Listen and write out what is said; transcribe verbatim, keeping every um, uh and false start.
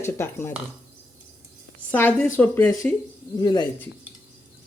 टाकणार आहे. साधी सोपी अशी विलायची.